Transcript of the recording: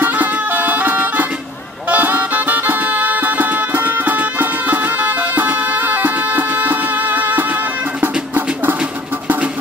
(no speech)